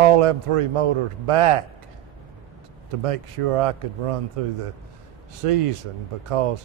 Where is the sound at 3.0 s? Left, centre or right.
Right.